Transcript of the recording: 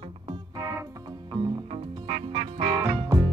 (no speech)